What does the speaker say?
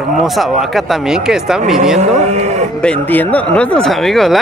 Hermosa vaca también que están midiendo, vendiendo nuestros amigos.